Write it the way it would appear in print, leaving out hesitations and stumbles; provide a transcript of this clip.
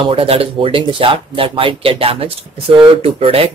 Motor that is holding the shaft, that might get damaged. So to protect